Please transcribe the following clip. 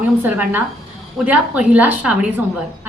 सर्वांना. उद्या पहिला श्रावणी सोमवार.